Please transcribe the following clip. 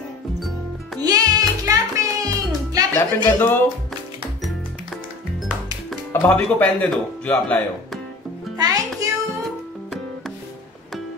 ये clapping clapping कर दो। अब भाभी को पेन दे दो जो आप लाए हो। Thank you.